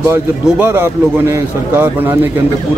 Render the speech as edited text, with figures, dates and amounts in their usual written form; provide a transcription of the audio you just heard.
बार जब दो बार आप लोगों ने सरकार बनाने के अंदर पूरा।